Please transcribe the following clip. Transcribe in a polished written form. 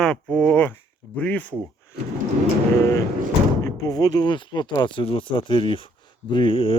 По брифу і по вводу в експлуатацію 20 рік.